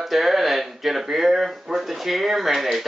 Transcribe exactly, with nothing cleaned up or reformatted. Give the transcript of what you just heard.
Up there and then get a beer with the team, and they.